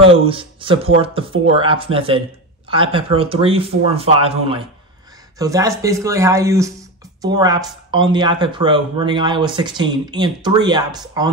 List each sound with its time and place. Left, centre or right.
0.3 s speech: centre